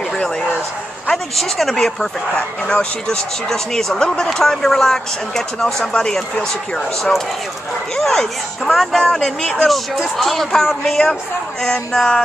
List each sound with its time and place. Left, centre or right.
1.1 s speech: centre
2.3 s speech: left
3.4 s speech: centre
7.9 s speech: centre
9.5 s speech: centre